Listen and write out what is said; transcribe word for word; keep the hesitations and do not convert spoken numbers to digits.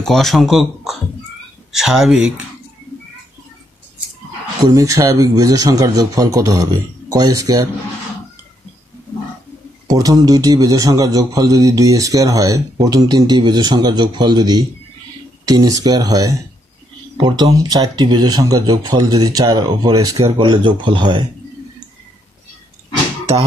ক সংখ্যক স্বাভাবিক ক্রমিক স্বাভাবিক বেজোড় সংখ্যার যোগফল কত হবে? কয় স্কোয়ার। প্রথম দুইটি বেজোড় সংখ্যার যোগফল যদি দুই স্কোয়ার হয়, প্রথম তিনটি বেজোড় সংখ্যার যোগফল যদি তিন স্কোয়ার হয়, প্রথম চারটি বেজোড় সংখ্যার যোগফল যদি চার উপর স্কোয়ার করলে যোগফল হয়, তাহলে।